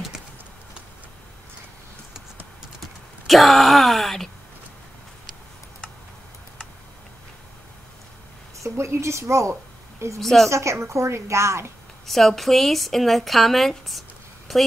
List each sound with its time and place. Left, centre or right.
3.3 s groan: centre
8.5 s speech: right
10.2 s a woman's voice: centre
10.5 s a woman's voice: right
12.1 s a woman's voice: centre